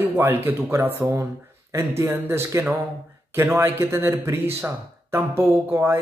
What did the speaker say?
Igual que tu corazón, entiendes que no hay que tener prisa, tampoco hay.